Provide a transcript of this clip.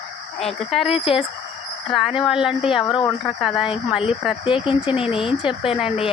Egg curry రాని వాళ్ళంటూ ఎవరు ఉంటారు కదా, ఇంక మళ్ళీ ప్రత్యేకించి నేను ఏం చెప్పానండి.